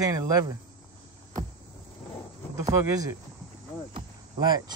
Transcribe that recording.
Ain't a lever. What the fuck is it? Latch. Latch.